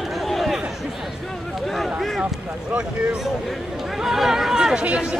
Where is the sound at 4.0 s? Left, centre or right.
Centre.